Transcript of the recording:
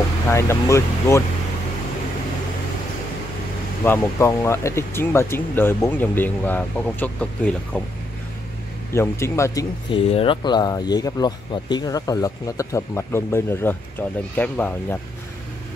250 Gold và một con SX939 đời 4 dòng điện và có công suất cực kỳ là khủng. Dòng 939 thì rất là dễ ghép loa và tiếng nó rất là lực, nó tích hợp mạch Dolby NR cho đem kém vào nhạc.